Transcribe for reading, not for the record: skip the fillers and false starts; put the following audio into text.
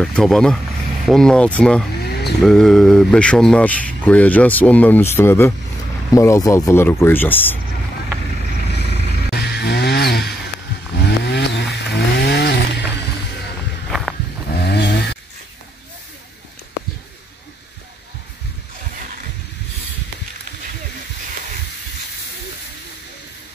Tabana. Onun altına 5-10'lar koyacağız. Onların üstüne de maralfalfaları koyacağız.